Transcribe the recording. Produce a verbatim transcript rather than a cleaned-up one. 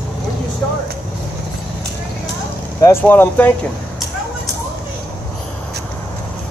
When did you start? That's what I'm thinking.